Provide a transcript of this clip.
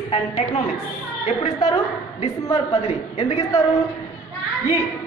And economics. ఎప్పుడు ఇస్తారు? December 10ని. ఎందుకు ఇస్తారు? ఈ